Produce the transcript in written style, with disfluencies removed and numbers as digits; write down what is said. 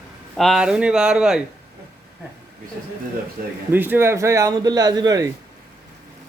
আর উনি বার ভাই বিশিষ্ট ব্যবসায়ী আহমদুল্লাহ আজিবাড়ি।